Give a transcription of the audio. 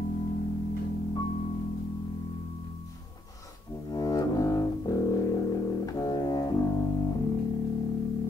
(no speech)